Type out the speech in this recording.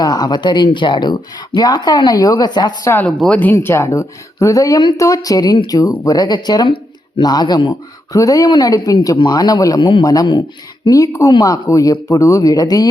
అవతరించాడు. వ్యాకరణ యోగ శాస్త్రాలు బోధించాడు. హృదయంతో చరించు ఉరగచరం నాగము, హృదయము నడిపించు మానవులము మనము. మీకు మాకు ఎప్పుడూ విడదీయ.